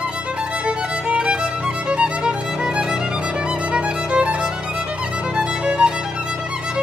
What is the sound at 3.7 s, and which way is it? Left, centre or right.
Music, right.